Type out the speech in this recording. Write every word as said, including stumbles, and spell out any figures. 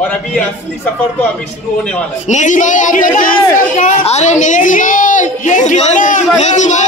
और अभी असली सफर तो अभी शुरू होने वाला है। नेजी भाई आपका, अरे नेजी भाई, ये नेजी भाई।